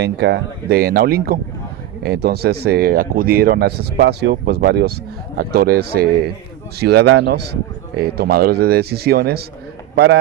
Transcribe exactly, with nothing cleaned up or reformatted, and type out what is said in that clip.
Cuenca de Naolinco. Entonces eh, acudieron a ese espacio pues varios actores eh, ciudadanos, eh, tomadores de decisiones, para